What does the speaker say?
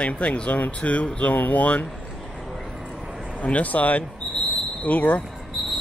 Same thing, zone 2, zone 1. On this side, Uber.